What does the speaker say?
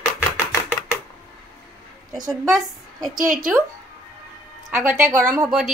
তাৰপিছত বাছ, এতিয়া এইটো আগতে গৰম হ'ব দি।